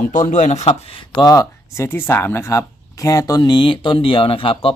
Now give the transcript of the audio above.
ต้นด้วยนะครับ ก็เซตที่ 3 นะครับ แค่ต้นนี้ต้นเดียวนะครับก็